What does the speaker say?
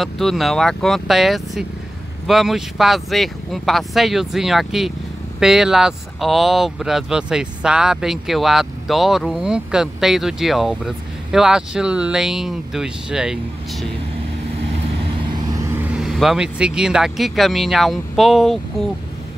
Enquanto não acontece, vamos fazer um passeiozinho aqui pelas obras. Vocês sabem que eu adoro um canteiro de obras. Eu acho lindo, gente. Vamos seguindo aqui, caminhar um pouco.